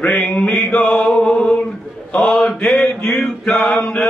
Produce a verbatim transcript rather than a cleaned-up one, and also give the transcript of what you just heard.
Bring me gold, or did you come to